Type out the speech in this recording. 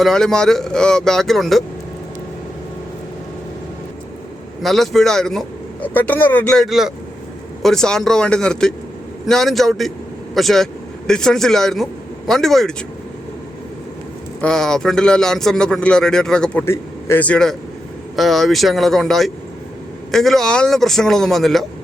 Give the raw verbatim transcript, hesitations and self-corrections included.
മുതലാളിമാർ ബാക്കിലുണ്ട്. നല്ല സ്പീഡായിരുന്നു. പെട്ടെന്ന് റെഡ് ലൈറ്റിൽ ഒരു സാൻട്രോ വണ്ടി നിർത്തി. ഞാനും ചവിട്ടി, പക്ഷേ ഡിസ്റ്റൻസ് ഇല്ലായിരുന്നു. വണ്ടി പോയി ഇടിച്ചു. ഫ്രണ്ടിലെ ലാൻസറിന്റെ ഫ്രണ്ടിലെ റേഡിയേറ്ററൊക്കെ പൊട്ടി, എ സിയുടെ വിഷയങ്ങളൊക്കെ ഉണ്ടായി. എങ്കിലും ആളിന് പ്രശ്നങ്ങളൊന്നും വന്നില്ല.